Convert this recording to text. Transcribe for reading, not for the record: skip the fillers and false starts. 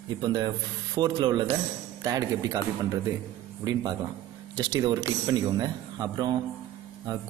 இப்போ இந்த ஃபோர்த்தில் உள்ளதை தேர்டுக்கு எப்படி காப்பி பண்ணுறது அப்படின்னு பார்க்கலாம். ஜஸ்ட் இதை ஒரு கிளிக் பண்ணிக்கோங்க. அப்புறம்.